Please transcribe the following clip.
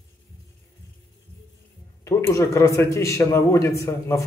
Тут уже красотища наводится на